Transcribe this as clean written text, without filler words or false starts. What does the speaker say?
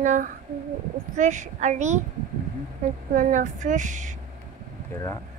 Fish ari. Mana fish. Tira.